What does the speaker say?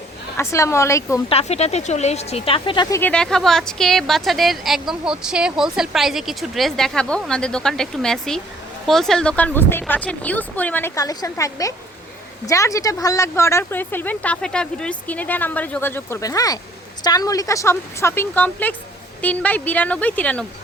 আসসালামু আলাইকুম, টাফেটাতে চলে এসেছি। টাফেটা থেকে দেখাবো আজকে বাচ্চাদের একদম হচ্ছে হোলসেল প্রাইসে কিছু ড্রেস দেখাবো। ওনাদের দোকানটা একটু মেসি হোলসেল দোকান, বুঝতেই পারছেন, হিউজ পরিমাণে কালেকশন থাকবে। যার যেটা ভাল লাগবে অর্ডার করে ফেলবেন। টাফেটা ভিডিওর স্ক্রিনে দেওয়া নাম্বারে যোগাযোগ করবেন। হ্যাঁ, eastern Mallika shopping complex 3/92 93।